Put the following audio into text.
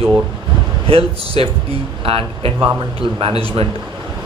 Your health, safety and environmental management.